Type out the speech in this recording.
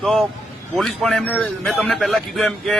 તો પોલીસ પણ એમને, મેં તમને પહેલા કીધું એમ કે.